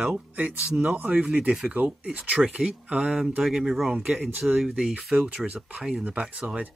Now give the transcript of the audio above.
It's not overly difficult, it's tricky. Don't get me wrong, getting to the filter is a pain in the backside.